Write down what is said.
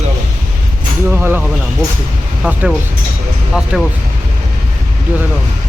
Deo হলে হবে না বলছি, ফার্স্টে বলছি, ফার্স্টে বলছি, ডিও থাকলে হবে না।